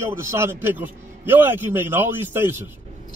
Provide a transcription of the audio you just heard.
With the Sonic Pickles. Yo, I keep making all these faces.